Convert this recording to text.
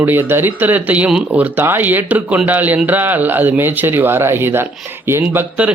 தரித்திரத்தையும் ஒரு தாய் ஏற்றுக்கொண்டாள் என்றால் அது மேச்சேரி வாராகிதான். என் பக்தர்கள்.